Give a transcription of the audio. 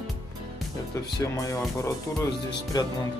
Это вся моя аппаратура здесь спрятана.